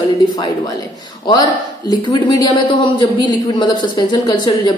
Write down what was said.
Solidified वाले। और liquid media में तो हम जब भी लिक्विड मतलब सस्पेंशन कल्चर जब